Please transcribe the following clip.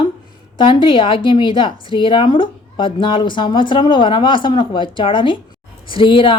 తండ్రి ఆజ్ఞ మీద శ్రీరాముడు 14 సంవత్సరములు వనవాసమునకు వచ్చాడని.